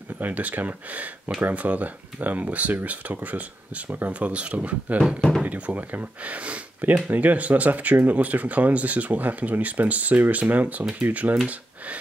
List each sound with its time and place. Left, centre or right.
0.2 s speech: right